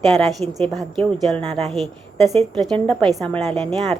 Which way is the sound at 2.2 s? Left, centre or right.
Right.